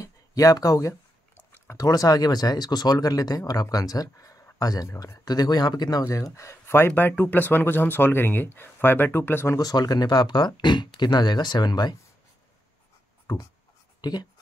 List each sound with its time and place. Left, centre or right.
0.0 s a sound: left
1.3 s a sound: left
1.8 s speech: left
6.0 s speech: left
6.9 s speech: left
9.6 s speech: left
14.0 s speech: left